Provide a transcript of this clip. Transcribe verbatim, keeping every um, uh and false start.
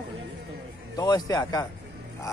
Todo este de acá.